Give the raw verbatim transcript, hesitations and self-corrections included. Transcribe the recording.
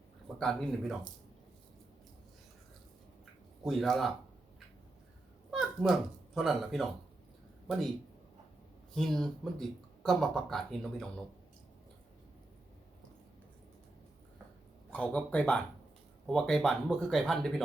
ประกาศนิดหนึ่งพี่น้อง คุยแล้วล่ะ มากเมืองเท่านั้นล่ะพี่น้อง มันดี หินมันดีก็มาประกาศหินเนาะพี่น้องเนาะ เขากับไก่บ้าน เพราะว่าไก่บ้านมันบ่คือไก่พันธุ์เด้อพี่น้อง.